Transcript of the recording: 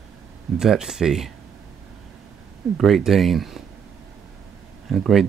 Vetfi, Great Dane. And Great